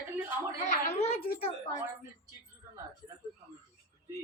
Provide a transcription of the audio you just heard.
আমিও জুতো পরবো।